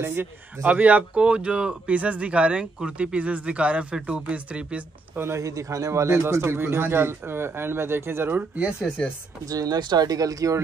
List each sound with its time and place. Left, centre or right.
0.0 s speech: right
0.7 s speech: right
5.1 s speech: right
5.4 s speech: right
8.5 s speech: centre
9.5 s speech: right